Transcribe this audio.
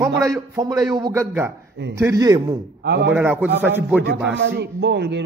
Formula y'obugagga teri emu. Omulala akozesa ki BODMAS. Bongera.